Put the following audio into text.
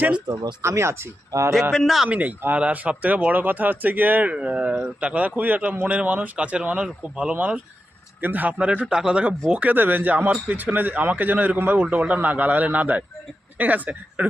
বাস্তব, বাস্তব। আমি আছি, দেখবেন না আমি নেই। আর সব থেকে বড় কথা হচ্ছে গিয়ে টাকলাদা খুবই একটা মনের মানুষ, কাছের মানুষ, খুব ভালো মানুষ। কিন্তু আপনারা একটু টাকলাদাকে বকে দেবেন যে আমার পিছনে আমাকে যেন এরকমভাবে উল্টো পাল্টা না গালাগালি না দেয়, ঠিক আছে? একটু।